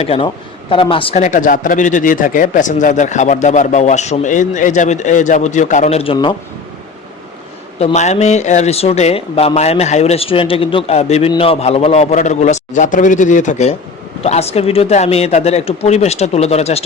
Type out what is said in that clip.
কেন, তারা মাঝখানে একটা যাত্রা বিরতি দিয়ে থাকে প্যাসেঞ্জারদের খাবার দাবার বা ওয়াশরুম এই যাবতীয় কারণের জন্য। তো মায়ামি রিসোর্টে বা মায়ামি হাইওয়ে রেস্টুরেন্টে কিন্তু বিভিন্ন ভালো ভালো অপারেটরগুলো যাত্রা বিরতি দিয়ে থাকে। তো আজকের ভিডিওতে আমি তাদের একটু পরিবেশটা তুলে ধরার চেষ্টা।